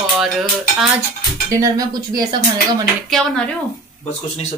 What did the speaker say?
और आज डिनर में कुछ भी ऐसा खाने का मन नहीं। क्या बना रहे हो? बस कुछ नहीं।